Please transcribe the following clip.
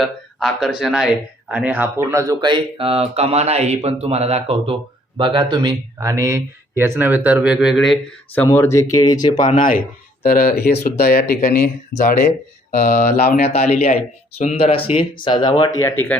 आकर्षण आहे. आणि हा पूर्ण जो काही कमान आहे ही पण तुम्हाला दाखवतो, बघा तुम्ही. आणि याच नव्हे तर वेगवेगळे समोर जे केळीचे पानं आहे तर हे सुद्धा या ठिकाणी झाडे लावण्यात आलेली आहे. सुंदर अशी सजावट या ठिकाणी.